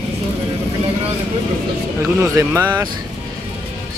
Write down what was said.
Algunos de más.